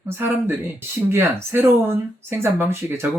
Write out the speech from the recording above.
사람들이 신기한 새로운 생산 방식에 적응.